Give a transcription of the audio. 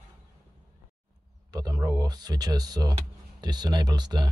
Bottom row of switches, so this enables the